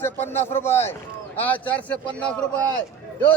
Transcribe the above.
50 रुपये, हा 450 रुपये.